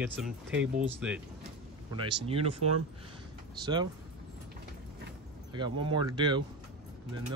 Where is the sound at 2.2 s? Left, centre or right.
Centre.